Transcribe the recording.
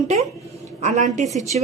అలాంటి.